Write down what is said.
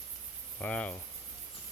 Wow.